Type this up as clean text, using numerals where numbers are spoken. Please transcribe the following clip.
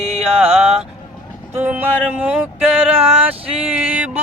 তোমার মুখের হাসি।